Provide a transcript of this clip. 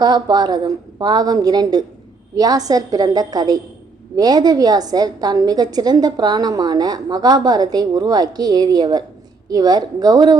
மகாபாரதம் பாகம் 2. வியாசர் பிறந்த கதை. வேதவியாசர் தான் மிகச்சிறந்த புராணமான மகாபாரதத்தை உருவாக்கி எழுதியவர். இவர் கௌரவ.